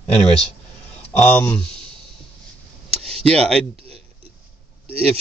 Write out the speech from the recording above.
Anyways, yeah, if